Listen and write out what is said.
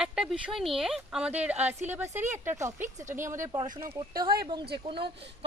একটা বিষয় নিয়ে আমাদের সিলেবাসেরই একটা টপিক, যেটা নিয়ে আমাদের পড়াশোনা করতে হয় এবং যে কোনো।